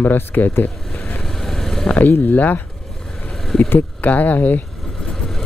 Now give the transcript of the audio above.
रस कहते. आईला, इथे काय आहे?